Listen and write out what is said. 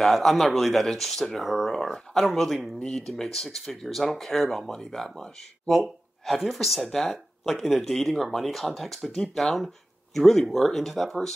That I'm not really that interested in her, or I don't really need to make six figures. I don't care about money that much. Well, have you ever said that, like in a dating or money context, but deep down, you really were into that person?